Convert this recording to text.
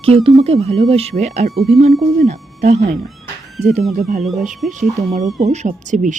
কেউ তোমাকে ভালোবাসবে আর অভিমান করবে না, তা হয় না। যে তোমাকে ভালোবাসবে সে তোমার ওপর সবচেয়ে বেশি।